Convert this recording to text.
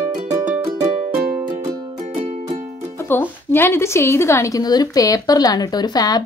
അപ്പോൾ ഞാനിത് ചെയ്ത് കാണിക്കുന്നത് ഒരു പേപ്പറിലാണ് കേട്ടോ, ഒരു ഫാബ്രിക്.